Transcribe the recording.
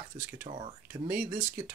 This guitar. To me, this guitar.